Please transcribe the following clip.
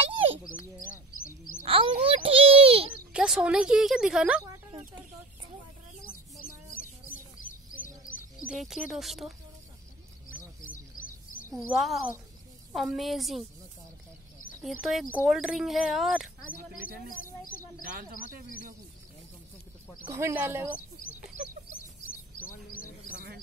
अंगूठी क्या सोने की है क्या? दिखाना। देखिए दोस्तों, वाह अमेजिंग, ये तो एक गोल्ड रिंग है यार। कौन डालेगा?